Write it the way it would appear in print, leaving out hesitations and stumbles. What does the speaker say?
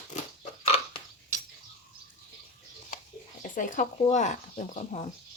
แล้วก็ใส่ข้าวคั่วเพิ่มความหอม